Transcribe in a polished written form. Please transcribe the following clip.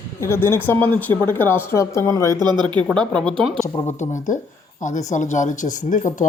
ఇక దీనికి సంబంధించి ఇప్పటికే రాష్ట్ర వ్యాప్తంగా ఉన్న రైతులందరికీ కూడా ప్రభుత్వం అయితే ఆదేశాలు జారీ చేసింది. ఇక.